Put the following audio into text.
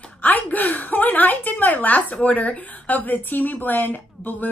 When I did my last order of the Teami Blend